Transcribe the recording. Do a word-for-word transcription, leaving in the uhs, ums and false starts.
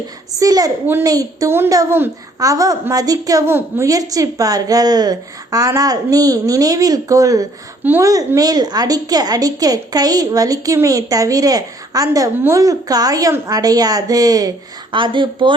சிலர் உன்னை தூண்டவும் அவமதிக்கவும் முயற்சிப்பார்கள். ஆனால் நீ நினைவில் கொள், முள் மேல் அடிக்க அடிக்க கை வலிக்குமே தவிர அந்த முள் காயம் அடையாது. அது போல்.